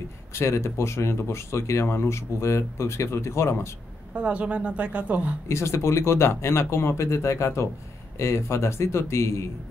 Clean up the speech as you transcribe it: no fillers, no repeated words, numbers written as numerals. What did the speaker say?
Ξέρετε πόσο είναι το ποσοστό, κυρία Μανούσου, που επισκέπτονται τη χώρα μας; Φαντάζομαι 1%. Είσαστε πολύ κοντά, 1,5%. Φανταστείτε ότι